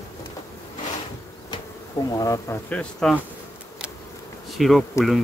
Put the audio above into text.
Cum arată acesta? Siropul.